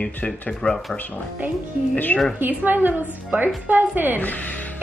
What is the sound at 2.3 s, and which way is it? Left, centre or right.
Speech, right.